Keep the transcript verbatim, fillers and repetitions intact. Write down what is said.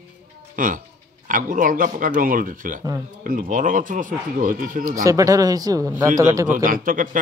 ହଁ, ଆଗରୁ ଅଲଗା ପ୍ରକାର ଜଙ୍ଗଲଟି ଥିଲା, କିନ୍ତୁ ବରଗଛର ସୃଷ୍ଟି ଯେଉଁ ହେଇଛି, ସେ ଯେଉଁ ସେବେଠାରୁ ହେଇଛି ଦାନ୍ତ କାଠି ପକେଇଲେ। ଦାନ୍ତ କାଠିଟା।